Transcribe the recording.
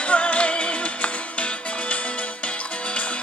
Brain.